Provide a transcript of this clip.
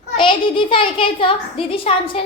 ए, दीदीचं ऐकायचं. दीदी शांत.